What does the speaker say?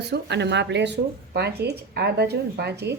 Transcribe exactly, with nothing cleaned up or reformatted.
અને માપ લેશું પાંચ ઇંચ આ બાજુ ને પાંચ ઇંચ.